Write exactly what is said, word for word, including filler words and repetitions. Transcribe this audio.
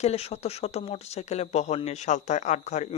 বিকেলে শত শত মোটরসাইকেলের বহর নিয়ে সালথায় আটঘর।